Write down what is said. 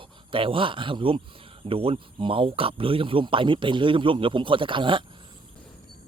แต่ว่าท่านผู้ชมโดนเมากลับเลยท่านผู้ชมไปไม่เป็นเลยท่านผู้ชมเดี๋ยวผมขอจัดการฮะ